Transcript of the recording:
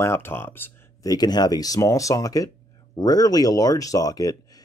Laptops. They can have a small socket, rarely a large socket.